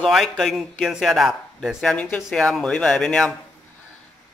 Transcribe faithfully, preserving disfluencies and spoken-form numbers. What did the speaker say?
Dõi kênh Kiên Xe Đạp để xem những chiếc xe mới về bên em.